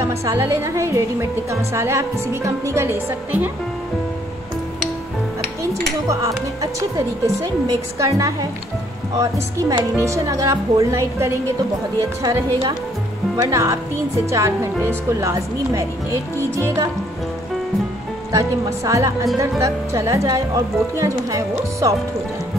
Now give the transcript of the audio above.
मसाला लेना है, रेडीमेड टिक्का मसाला है, आप किसी भी कंपनी का ले सकते हैं। अब इन चीज़ों को आपने अच्छे तरीके से मिक्स करना है और इसकी मैरिनेशन अगर आप होल नाइट करेंगे तो बहुत ही अच्छा रहेगा, वरना आप 3 से 4 घंटे इसको लाजमी मैरिनेट कीजिएगा ताकि मसाला अंदर तक चला जाए और बोटियां जो हैं वो सॉफ्ट हो जाएं।